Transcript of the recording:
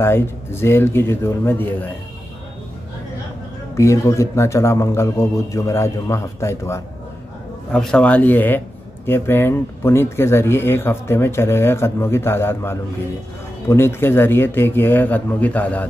नताइज ज़ैल की जदवल में दिए गए हैं। पीर को कितना चला, मंगल को, बुध, जुमेरात, जुम्मा, हफ्ता, इतवार। अब सवाल ये है कि पुनीत के ज़रिए एक हफ़्ते में चले गए कदमों की तादाद मालूम कीजिए। पुनीत के ज़रिए तय किए गए कदमों की तादाद।